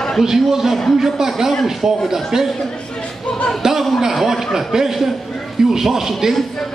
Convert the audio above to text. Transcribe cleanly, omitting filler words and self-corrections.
O senhor Azambuja pagava os fogos da festa, dava um garrote para a festa e os ossos dele.